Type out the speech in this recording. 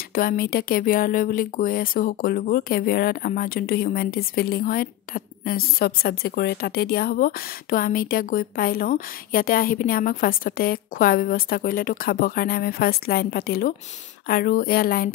তো আমি এতিয়া কেভিআৰলৈ বুলি গৈ আছোঁ সকলোবোৰ। কেভিআৰত আমাৰ যোনটো হিউমেনিটিজ বিল্ডিং হয়, তাত চব ছাবজেক্টৰে তাতে দিয়া হ'ব। তো আমি এতিয়া গৈ পাই লওঁ। ইয়াতে আহি পিনে আমাক ফাৰ্ষ্টতে খোৱাৰ ব্যৱস্থা কৰিলে। তো খাবৰ কাৰণে আমি ফাৰ্ষ্ট লাইন পাতিলোঁ আৰু এয়া লাইন।